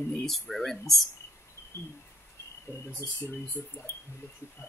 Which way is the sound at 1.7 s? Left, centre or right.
Left.